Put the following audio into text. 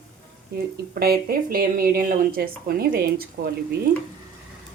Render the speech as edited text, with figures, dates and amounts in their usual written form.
ఇప్పుడైతే ఫ్లేమ్ మీడియంలో ఉంచేసుకొని వేయించుకోవాలి ఇవి.